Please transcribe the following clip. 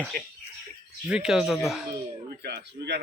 বিকাশ দাদা। বিকাশ।